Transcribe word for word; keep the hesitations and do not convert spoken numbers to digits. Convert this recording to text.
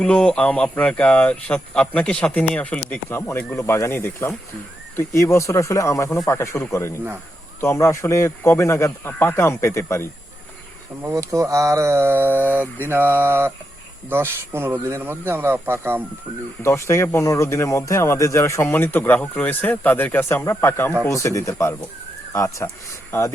গুলো আম আপনার কা- সাথ- আপনাকে সাথে নিয়ে আসলে দেখলাম, অনেকগুলো বাগানই দেখলাম। তো এই বছর আসলে আম এখনো পাকা শুরু করেনি। না। তো আমরা আসলে কবে নাগাদ পাকা আম পেতে পারি? সম্ভবত আর আহ, দিনা দশ পনেরো দিনের মধ্যে আমরা পাকা আম ফুলি। দশ থেকে পনেরো দিনের মধ্যে আমাদের যারা সম্মানিত গ্রাহক রয়েছে তাদের কাছে আমরা পাকা আম পৌঁছে দিতে পারবো। আচ্ছা। আহ,